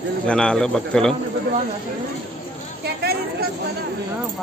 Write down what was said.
జనాలు, భక్తులు.